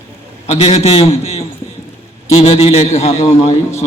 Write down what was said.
അദ്ദേഹത്തെയും ഈ വേദിയിലേക്ക് ഹാർദവമായി.